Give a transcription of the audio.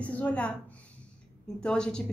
Precisa olhar. Então a gente